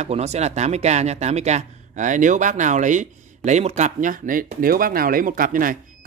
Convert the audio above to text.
Của nó sẽ là 80k nha, 80k. Đấy, nếu bác nào lấy một cặp nhá, nếu bác nào lấy một cặp như này.